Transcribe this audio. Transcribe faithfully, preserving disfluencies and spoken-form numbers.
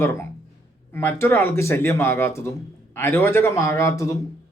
ധർമ്മം മറ്റൊരാൾക്ക് ശല്യമാകാത്തതും അരോചകമാകാത്തതും.